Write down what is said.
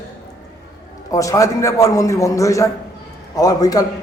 আবার 3:30টার পর মন্দির বন্ধ হয়ে যায়। আবার বৈকাল।